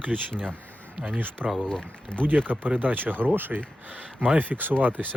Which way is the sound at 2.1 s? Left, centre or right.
Left.